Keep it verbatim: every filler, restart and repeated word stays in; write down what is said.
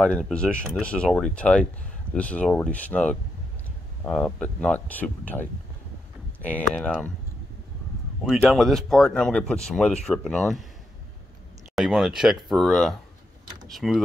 Into position. This is already tight. This is already snug, uh, but not super tight. And um, we'll be done with this part. Now we're gonna put some weather stripping on. You wanna check for uh, smooth.